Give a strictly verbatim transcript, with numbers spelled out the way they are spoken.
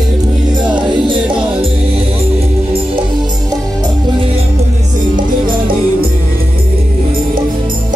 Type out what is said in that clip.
फिराइले वाले अपने अपने जिंदगानी में।